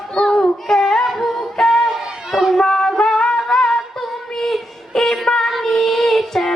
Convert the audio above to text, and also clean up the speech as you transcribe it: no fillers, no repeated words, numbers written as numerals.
বুকে বুকে তোমার ঘর তুমি ইমানি।